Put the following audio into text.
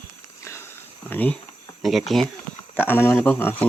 Ha, ni. Negatif eh. Tak mana-mana pun. Ha,